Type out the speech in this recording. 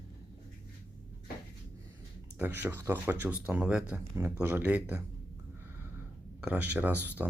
Так що, хто хоче встановити, не пожалійте. Краще раз встановити.